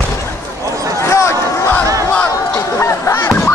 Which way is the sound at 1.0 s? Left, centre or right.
Left.